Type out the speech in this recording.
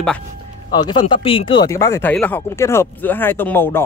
Bản. Ở cái phần tắp pin cửa thì các bác thể thấy là họ cũng kết hợp giữa hai tông màu đỏ.